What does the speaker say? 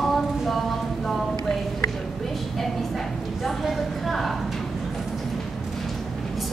Long, long, long way to the bridge, and besides, you don't have a car.